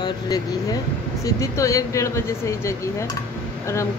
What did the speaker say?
और जगी है सिद्धि तो 1-1:30 बजे से ही जगी है और हम।